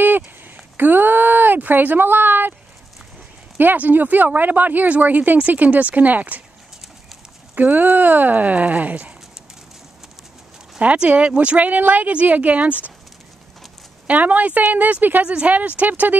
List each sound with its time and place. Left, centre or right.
0.7 s speech: right
3.5 s speech: right
7.5 s speech: right
10.8 s speech: right
14.0 s speech: right
15.2 s speech: right